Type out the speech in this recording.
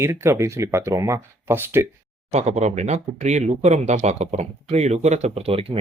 இருக்குது அப்படின்னு சொல்லி பார்த்துருவோமா? ஃபஸ்ட்டு பார்க்க போகிறோம் அப்படின்னா குற்றிய லுகரம் தான் பார்க்க போகிறோம். குற்றிய லுகரத்தை பொறுத்த வரைக்கும்.